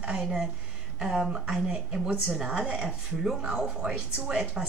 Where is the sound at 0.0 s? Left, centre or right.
Centre.